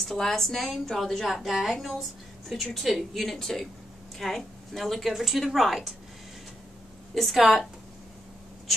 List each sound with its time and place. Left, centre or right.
0.0 s a woman's voice: centre
1.3 s a woman's voice: centre
7.2 s a woman's voice: centre